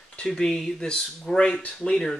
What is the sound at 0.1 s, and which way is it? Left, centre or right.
Speech, centre.